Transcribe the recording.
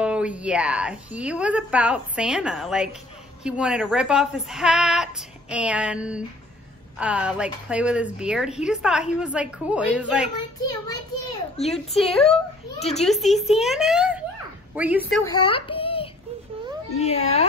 Yeah, he was about Santa. Like, he wanted to rip off his hat and like play with his beard. He just thought he was like cool. He was like, Me too, me too. You too? Yeah. Did you see Santa? Yeah. Were you so happy? Mm-hmm. Yeah.